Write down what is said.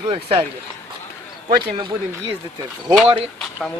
Других серіях. Потім ми будемо їздити в гори, там.